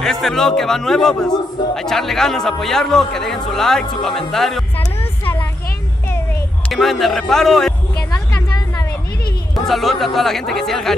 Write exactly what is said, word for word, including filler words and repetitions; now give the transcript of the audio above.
Este blog que va nuevo, pues a echarle ganas, a apoyarlo, que dejen su like, su comentario. Saludos a la gente de Imagen del Reparo. Que no alcanzaron a venir y un saludo a toda la gente que sea el